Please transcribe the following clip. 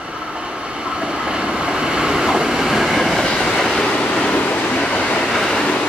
(no speech)